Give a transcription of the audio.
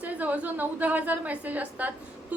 जवळजवळ 9-10 हजार मेसेज असतात.